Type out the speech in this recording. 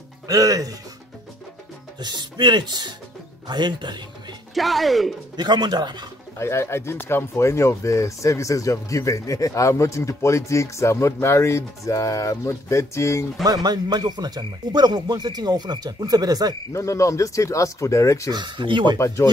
Hey, the spirits are entering me. Chai. Ikamo ndalama. I didn't come for any of the services you have given. I'm not into politics. I'm not married. I'm not betting. Manje ufuna chani manje? Ubwera kuno ku bone setting, ufuna chani? Unisebereza? No, no, no. I'm just here to ask for directions to Papa John.